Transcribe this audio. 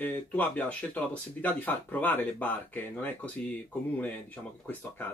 Tu abbia scelto la possibilità di far provare le barche, non è così comune, diciamo, che questo accada.